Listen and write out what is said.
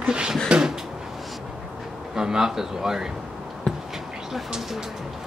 My mouth is watering. My phone's over.